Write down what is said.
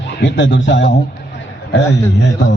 इतने दूर से आया हूँ। ये तो।